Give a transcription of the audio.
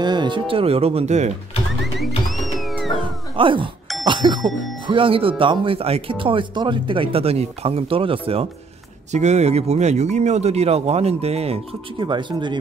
실제로 여러분들, 아이고 아이고, 고양이도 나무에서, 아니 캣타워에서 떨어질 때가 있다더니 방금 떨어졌어요. 지금 여기 보면 유기묘들이라고 하는데 솔직히 말씀드리면.